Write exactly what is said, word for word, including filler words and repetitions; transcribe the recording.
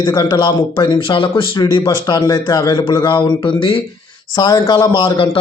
ఐదు గంటల ముప్పై నిమిషాలకు షిరిడి బస్ స్టాండ్లో అయితే అవైలబుల్గా ఉంటుంది. సాయంకాలం ఆరు గంటల.